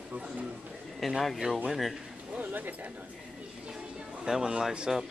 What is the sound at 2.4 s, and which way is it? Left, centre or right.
Speech, right.